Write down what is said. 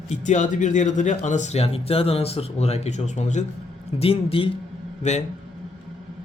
İttihadi bir diğer adıyla anasır, yani İttihad anasır olarak geçiyor Osmanlıca. Din, dil ve